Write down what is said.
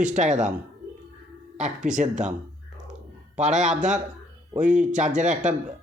টাকা দাম, এক পিসের দাম। পাড়ায় আপনার ওই চার্জারে একটা।